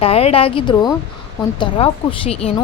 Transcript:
Tired ಆಗಿದ್ದರೂ ಒಂಥರ ಖುಷಿ ಏನೋ.